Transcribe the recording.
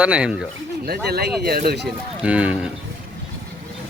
તને સમજો. નજર લાગી જાય અડોશી. હમ.